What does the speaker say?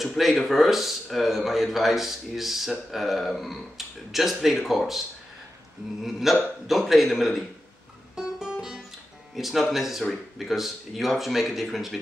To play the verse, my advice is just play the chords. Don't play the melody. It's not necessary because you have to make a difference.